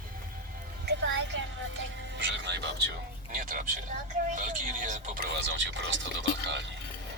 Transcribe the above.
Goodbye, grandmother. Żegnaj, babciu. Nie trap się. Walkirie poprowadzą cię prosto do Walhalli.